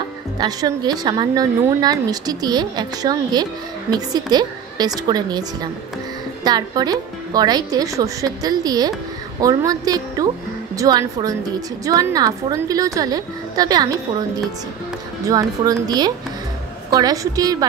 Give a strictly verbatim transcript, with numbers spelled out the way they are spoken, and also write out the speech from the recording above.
তার সঙ্গে সামান্য নুন আর মিষ্টি দিয়ে একসঙ্গে মিক্সিতে পেস্ট করে নিয়েছিলাম। তারপরে কড়াইতে সর্ষের তেল দিয়ে ওর মধ্যে একটু জোয়ান ফোড়ন দিয়েছি। জোয়ান না ফোড়ন দিলেও চলে, তবে আমি ফোড়ন দিয়েছি। জোয়ান ফোড়ন দিয়ে কড়াইশুঁটির।